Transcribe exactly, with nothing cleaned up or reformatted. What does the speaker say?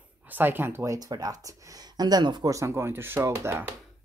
So I can't wait for that. And then of course I'm going to show the